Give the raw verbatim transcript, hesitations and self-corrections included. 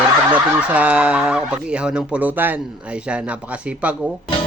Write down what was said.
Pero pagdating sa pag-ihaw ng pulutan, ay siya napakasipag oh.